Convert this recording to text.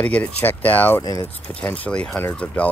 To get it checked out, and it's potentially hundreds of dollars.